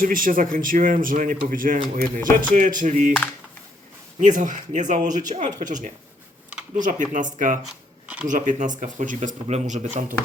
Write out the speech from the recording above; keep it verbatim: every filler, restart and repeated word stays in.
Oczywiście zakręciłem, że nie powiedziałem o jednej rzeczy, czyli nie, za, nie założyć, a chociaż nie. Duża piętnastka, duża piętnastka wchodzi bez problemu, żeby tamtą.